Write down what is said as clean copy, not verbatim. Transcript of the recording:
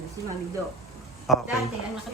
Si Mami Do. Okay. Dati, ang